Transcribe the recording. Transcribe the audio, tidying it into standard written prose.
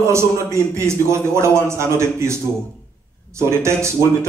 Also not be in peace because the other ones are not in peace too. So the text will be.